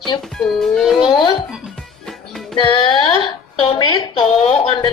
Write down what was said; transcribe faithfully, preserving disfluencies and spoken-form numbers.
You put the tomato on the.